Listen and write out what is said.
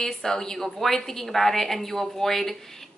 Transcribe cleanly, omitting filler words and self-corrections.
So you avoid thinking about it and you avoid